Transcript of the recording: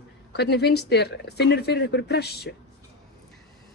Hvernig finnst þér, finnurðu fyrir einhverri pressu?